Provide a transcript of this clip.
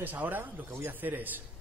Entonces ahora lo que voy a hacer es